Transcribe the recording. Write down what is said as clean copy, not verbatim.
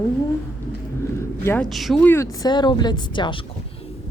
Я чую, це роблять стяжку.